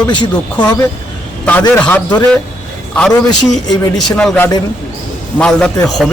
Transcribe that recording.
বেশি দক্ষ হবে, তাদের হাত ধরে আরও বেশি এই মেডিসিনাল গার্ডেন মালদাতে হবে।